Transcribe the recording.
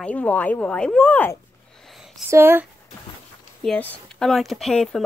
Why, what? Sir? Yes, I'd like to pay for my